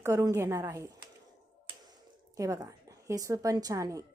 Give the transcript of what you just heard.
करून घेणार आहे. हे बघा, हे पण छान आहे.